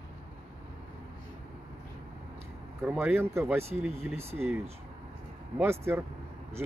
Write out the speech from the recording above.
Крамаренко Василий Елисеевич, мастер.